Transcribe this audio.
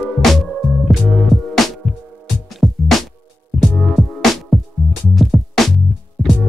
(no speech)